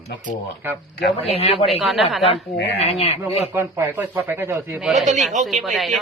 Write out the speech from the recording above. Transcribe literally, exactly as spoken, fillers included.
เนาะปู ครับ เดี๋ยวมันจะหาบ่ได้ ก่อนนะคะ ก่อนปูหายาก เมื่อเมื่อก่อนปล่อยก็ปล่อยไปก็เจ้าซื้อบ่ได้ ลอตเตอรี่เขาเก็บไว้